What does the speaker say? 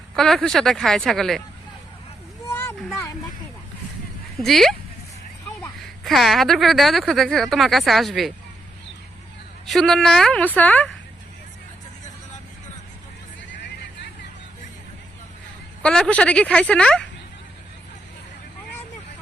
কলার খোসাটা খায় ছাগলে। জি খায়, আদর করে দেওয়া, দেখো দেখো তোমার কাছে আসবে। সুন্দর না মুসা? কলার খোসাটা কি খাইছে না?